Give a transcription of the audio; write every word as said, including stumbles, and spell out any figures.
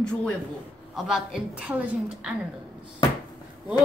Enjoyable about intelligent animals.